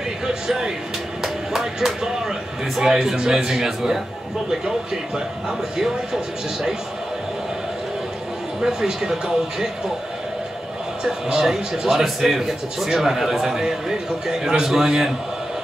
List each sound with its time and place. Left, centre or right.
0.3 s a man's voice: centre
8.5 s a man's voice: centre
11.1 s a man's voice: centre